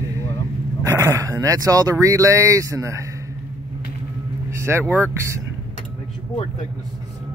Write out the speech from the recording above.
And that's all the relays and the set works. Makes your board thicknesses.